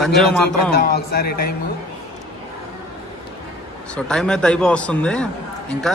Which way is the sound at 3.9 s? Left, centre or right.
Centre.